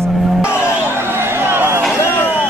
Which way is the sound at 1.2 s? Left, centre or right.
Right.